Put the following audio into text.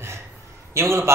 இவங்களும்.